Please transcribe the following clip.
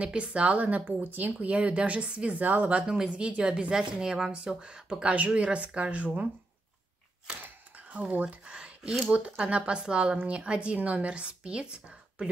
Написала на паутинку, я ее даже связала. В одном из видео обязательно я вам все покажу и расскажу. Вот. И вот она послала мне один номер спиц.